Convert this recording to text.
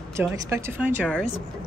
Don't expect to find jars.